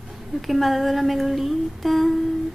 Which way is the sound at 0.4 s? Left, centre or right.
Centre.